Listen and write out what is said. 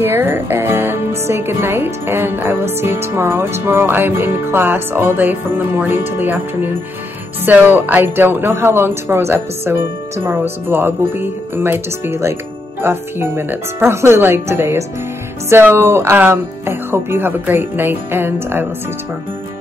Here and say goodnight, and I will see you tomorrow. Tomorrow I am in class all day from the morning to the afternoon, so I don't know how long tomorrow's vlog will be. It might just be like a few minutes, probably like today's. So I hope you have a great night, and I will see you tomorrow.